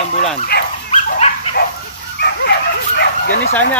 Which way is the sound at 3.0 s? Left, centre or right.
Left.